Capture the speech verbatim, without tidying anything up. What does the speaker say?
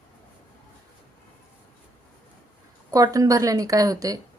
Cotton भरल्याने काय होते?